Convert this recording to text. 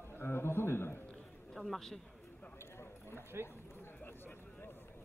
Dans son élevage. Heure de marcher.